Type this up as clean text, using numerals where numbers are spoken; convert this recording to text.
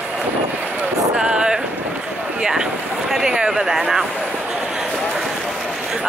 So yeah, heading over there now.